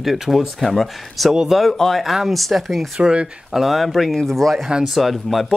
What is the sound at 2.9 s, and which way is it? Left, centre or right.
Speech, right.